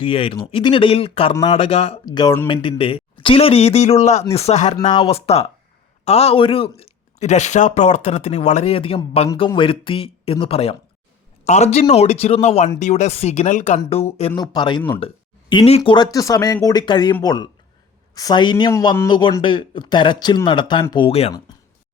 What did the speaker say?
ഇതിനിടയിൽ കർണാടക ഗവൺമെൻറ്റിൻ്റെ ചില രീതിയിലുള്ള നിസ്സഹരണാവസ്ഥ ആ ഒരു രക്ഷാപ്രവർത്തനത്തിന് വളരെയധികം ഭംഗം വരുത്തി എന്ന് പറയാം. അർജുൻ ഓടിച്ചിരുന്ന വണ്ടിയുടെ സിഗ്നൽ കണ്ടു എന്ന് പറയുന്നുണ്ട്. ഇനി കുറച്ച് സമയം കൂടി കഴിയുമ്പോൾ സൈന്യം വന്നുകൊണ്ട് തെരച്ചിൽ നടത്താൻ പോവുകയാണ്.